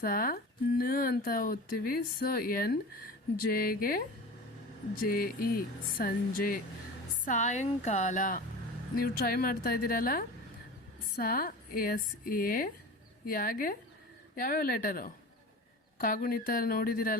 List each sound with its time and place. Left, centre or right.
0.0 s speech: left
5.0 s a woman's voice: left